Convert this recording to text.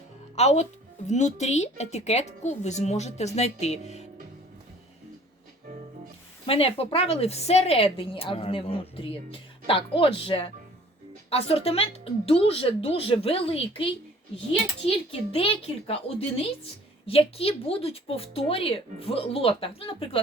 А от внутрі етикетку ви зможете знайти. Мене поправили всередині, а не Ай, Боже. Внутрі. Так, отже, асортимент дуже-дуже великий. Є тільки декілька одиниць, які будуть повторі в лотах. Ну, наприклад,